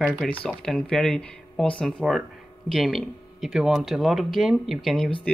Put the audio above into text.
Very, very soft and very awesome for gaming. If you want a lot of game, you can use